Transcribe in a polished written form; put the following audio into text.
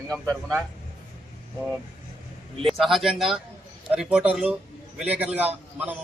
సంఘం తరఫున సహజంగా రిపోర్టర్లు, విలేకరులుగా మనము.